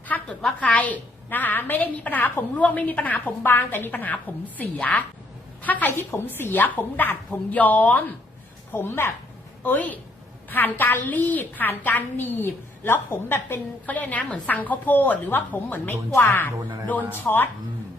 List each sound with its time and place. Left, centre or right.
0.1 s a sound: left
0.6 s a woman's voice: left
5.9 s a woman's voice: left
6.2 s a woman's voice: left
13.8 s a woman's voice: left
16.1 s a woman's voice: left
16.8 s a woman's voice: left